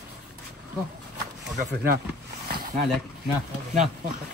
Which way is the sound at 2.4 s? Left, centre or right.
Right.